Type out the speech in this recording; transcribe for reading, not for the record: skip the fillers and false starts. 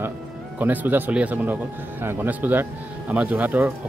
গণেশ পূজা চলি আছে বন্ধুসকল। গণেশ পূজাৰ আমাৰ যোৰহাটৰ।